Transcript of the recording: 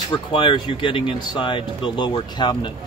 This requires you getting inside the lower cabinet.